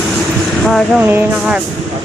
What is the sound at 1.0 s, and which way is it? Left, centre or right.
Speech, right.